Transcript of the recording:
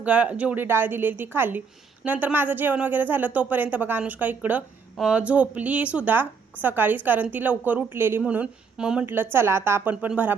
जेवढी डाळ दिलेली ती खाल्ली. नंतर माझं जेवण वगैरे झालं तोपर्यंत बघा अनुष्का इकडं झोपली सुद्धा सकाळीच, कारण ती लवकर उठलेली म्हणून. मग म्हटलं चला आता आपण पण भरा.